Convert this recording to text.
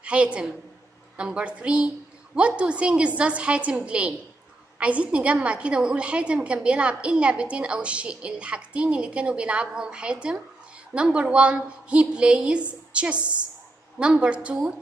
حاتم. Number 3، what two things does حاتم play؟ عايزين نجمع كده ونقول حاتم كان بيلعب إيه اللعبتين أو الشيء الحاجتين اللي كانوا بيلعبهم حاتم. Number 1، he plays chess. Number 2.